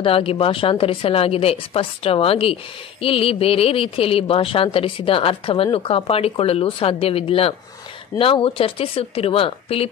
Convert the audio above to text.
ಭಾಷಾಂತರಿಸಲಾಗಿದೆ. ಸ್ಪಷ್ಟವಾಗಿ ಇಲ್ಲಿ ಬೇರೆ ರೀತಿಯಲ್ಲಿ ಭಾಷಾಂತರಿಸಿದ ಅರ್ಥವನ್ನು ಕಾಪಾಡಿಕೊಳ್ಳಲು ಸಾಧ್ಯವಿಲ್ಲ. ನಾವು ಚರ್ಚಿಸುತ್ತಿರುವ.